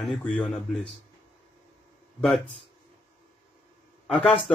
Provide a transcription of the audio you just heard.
Ni kuiona bless. But akasta.